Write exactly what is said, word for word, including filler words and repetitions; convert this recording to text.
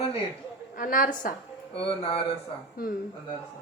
नीट. अनारसा. अनारसा. हम्म. अनारसा.